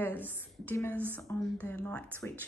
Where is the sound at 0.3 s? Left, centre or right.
Centre.